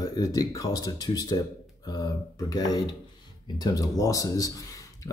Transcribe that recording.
It did cost a two-step brigade in terms of losses.